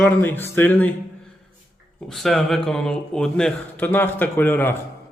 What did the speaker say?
Чорний, стильний. Все виконано у одних тонах та кольорах.